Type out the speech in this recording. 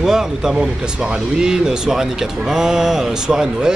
Notamment donc la soirée Halloween, soirée années 80, soirée Noël.